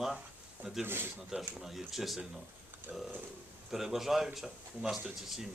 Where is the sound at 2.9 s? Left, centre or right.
Right.